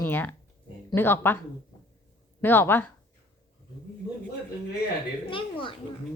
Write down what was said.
อย่างเงี้ย นึกออกปะ นึกออกปะ มืดมืดเลยอ่ะเดี๋ยว ไม่เหมือนอะ